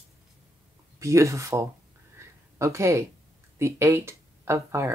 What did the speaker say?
Beautiful. Okay, the Eight of Fire.